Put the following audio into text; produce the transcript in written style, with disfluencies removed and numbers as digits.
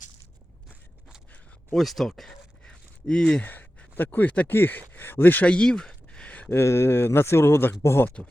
Ось так. І таких лишаїв на цих городах багато.